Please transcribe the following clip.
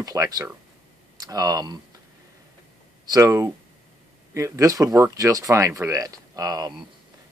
Duplexer. So this would work just fine for that.